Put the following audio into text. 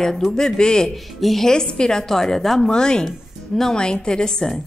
Do bebê e respiratória da mãe, não é interessante.